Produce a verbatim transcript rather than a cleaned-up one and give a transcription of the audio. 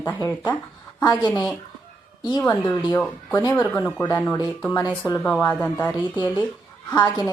ಅಂತ ಹೇಳ್ತಾ, ಹಾಗೆಯೇ ಈ ಒಂದು ವಿಡಿಯೋ ಕೊನೆವರೆಗೂ ಕೂಡ ನೋಡಿ, ತುಂಬಾ ಸುಲಭವಾದಂಥ ರೀತಿಯಲ್ಲಿ ಹಾಗೆಯೇ.